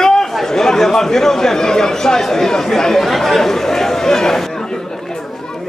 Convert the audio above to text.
Διαμαρτυρούνται αυτοί για ψάι.